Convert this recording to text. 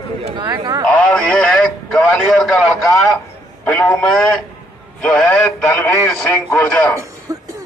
और ये है ग्वालियर का लड़का ब्लू में जो है दलवीर सिंह गुर्जर।